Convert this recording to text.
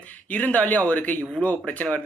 இருந்தாலும் அவருக்கு இவ்வளோ பிரச்சனை வருது.